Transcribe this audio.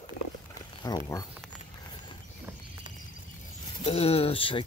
That'll work. Shake.